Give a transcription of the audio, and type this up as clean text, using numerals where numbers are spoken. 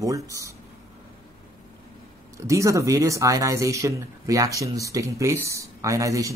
Volts. These are the various ionization reactions taking place. Ionization.